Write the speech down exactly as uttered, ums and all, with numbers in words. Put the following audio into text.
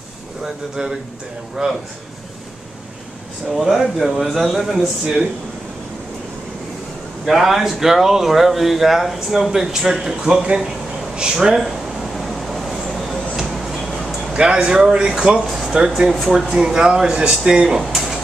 Look at the damn rugs. So what I do is I live in the city. Guys, girls, whatever you got, it's no big trick to cooking. Shrimp. Guys, they're already cooked, thirteen, fourteen dollars, just steam them.